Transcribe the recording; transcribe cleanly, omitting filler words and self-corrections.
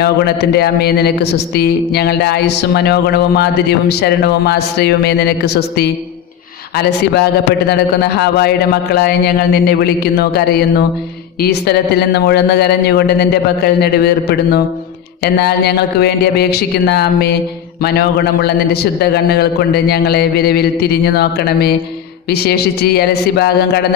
മനോഗുണത്തിന്റെ അമ്മേ നിനക്ക് സ്വസ്തി. ഞങ്ങളുടെ ആയുസ്സും മനോഗുണവും മാധുര്യവും ശരണവും ആശ്രയവുമേ നിനക്ക് സ്വസ്തി. അലസിഭാഗപ്പെട്ട് നടക്കുന്ന ഹാവായുടെ മക്കളായ ഞങ്ങൾ നിന്നെ വിളിക്കുന്നു, കരയുന്നു. ഈ സ്ഥലത്തിൽ നിന്ന് മുഴന്നു കരഞ്ഞുകൊണ്ട് നിന്റെ പക്കൽ നെടുവീർപ്പിടുന്നു. എന്നാൽ ഞങ്ങൾക്ക് വേണ്ടി അപേക്ഷിക്കുന്ന അമ്മേ, മനോഗുണമുള്ള നിന്റെ ശുദ്ധ കണ്ണുകൾ കൊണ്ട് ഞങ്ങളെ വിരവിൽ തിരിഞ്ഞു നോക്കണമേ. വിശേഷിച്ച് ഈ അലസിഭാഗം കടന്ന്